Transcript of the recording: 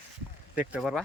দেখতে পারবা।